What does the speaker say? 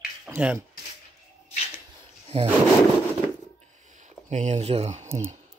Yan. Yan. Ganyan siya.